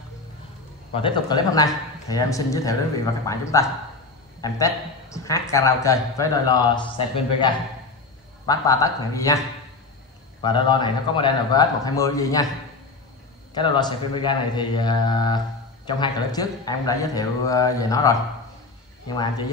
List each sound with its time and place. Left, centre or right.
0.9 s a man's voice: centre
8.5 s a man's voice: centre
10.4 s a man's voice: centre
13.6 s a man's voice: centre